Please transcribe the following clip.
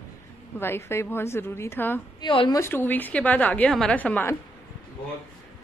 Wifi बहुत ज़रूरी था। ये ऑलमोस्ट 2 वीक्स के बाद आ गया हमारा सामान। बहुत।